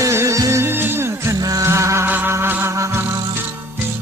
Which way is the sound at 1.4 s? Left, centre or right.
Right.